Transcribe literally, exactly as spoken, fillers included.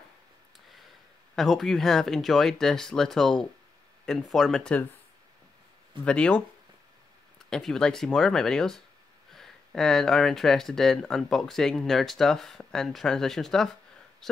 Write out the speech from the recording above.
I hope you have enjoyed this little informative video. If you would like to see more of my videos and are interested in unboxing, nerd stuff and transition stuff,